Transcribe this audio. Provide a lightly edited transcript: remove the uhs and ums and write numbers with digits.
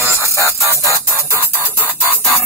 (no speech)